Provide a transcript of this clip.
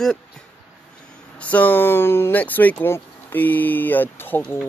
So next week won't be a total.